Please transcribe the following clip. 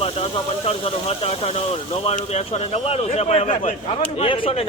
395, 7, 8, 9, 99 રૂપિયા, 199 છે ભાઈ. હવે કોઈ 100.